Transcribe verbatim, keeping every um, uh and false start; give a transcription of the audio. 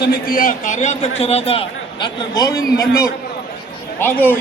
ಸಮಿತಿಯ ಕಾರ್ಯಾಧ್ಯಕ್ಷರಾದ ಡಾಕ್ಟರ್ ಗೋವಿಂದ್ ಮಣ್ಣೂರ್ ಹಾಗೂ.